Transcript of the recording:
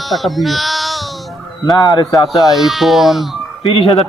টাকা দিও। না রে চাচা, এই ফোন 30,000।